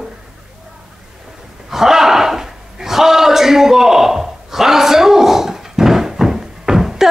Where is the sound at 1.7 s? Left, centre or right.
Centre.